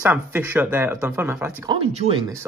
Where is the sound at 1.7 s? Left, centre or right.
Right.